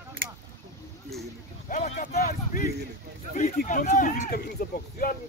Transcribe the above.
Free kick, don't leave him come in the box. You are.